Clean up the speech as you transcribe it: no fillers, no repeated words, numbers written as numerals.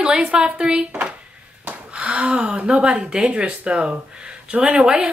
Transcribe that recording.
Lane's 5'3". Oh, nobody dangerous though. Joyner, why you have